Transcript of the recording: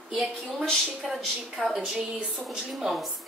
E aqui uma xícara de suco de limão.